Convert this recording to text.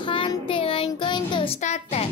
Until I'm going to start.